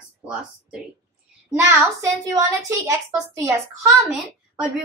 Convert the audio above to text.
Plus 3. Now, since we want to take x plus 3 as common, what we